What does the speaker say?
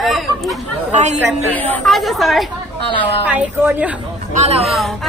Ay, Dios mío. I'm so sorry. Alabado. Ay, coño. Alabado.